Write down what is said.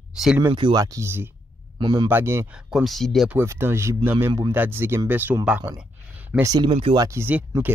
Se li menm ke yo akize. Mwen menm m pa gen kòmsi de prèv tanjib nan men m pou m ta di se Kempès, so m pa konnen. Men se li menm ke yo akize, nou.